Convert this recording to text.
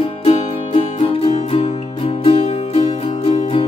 (no speech)